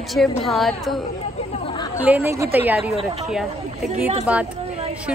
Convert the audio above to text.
पीछे भात लेने की तैयारी हो रखी है, तो गीत बात।